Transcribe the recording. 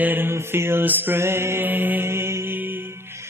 And feel the spray.